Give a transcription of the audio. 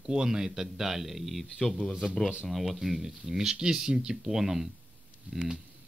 И так далее. И все было забросано. Вот эти мешки с синтепоном.